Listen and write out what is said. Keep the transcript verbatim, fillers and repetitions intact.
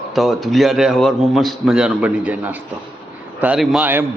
તો ધુલિયાને સવારમાં મસ્ત મજાનો બની જાય નાસ્તો. તારી માં એમ.